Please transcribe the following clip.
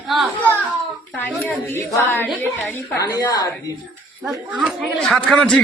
তানিয়া, দীপ আর এটা রিফাত। সাতখানা ঠিক।